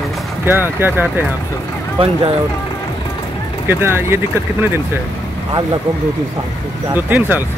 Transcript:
क्या क्या चाहते हैं आप सब? बन जाए। और कितना ये दिक्कत कितने दिन से है? आज लगभग 2-3 साल से। 2-3 साल से।